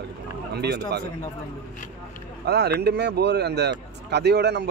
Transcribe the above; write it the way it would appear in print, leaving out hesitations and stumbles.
இருக்கு படம். நம்பி வந்து பார்க்கலாம். அதான் ரெண்டுமே போர். அந்த கதையோட நம்ம.